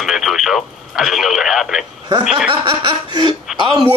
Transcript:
Been to a show. I just know they're happening. I'm